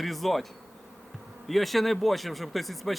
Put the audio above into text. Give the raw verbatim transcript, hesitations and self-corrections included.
Різать. Я ще не бачив, щоб хтось із.